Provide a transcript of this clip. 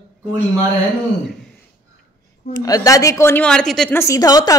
कोनी मारे है नू। और दादी कोनी मारती तो इतना सीधा होता।